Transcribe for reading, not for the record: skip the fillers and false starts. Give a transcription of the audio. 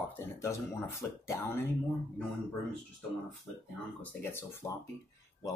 And it doesn't want to flip down anymore. You know when brims just don't want to flip down because they get so floppy? Well,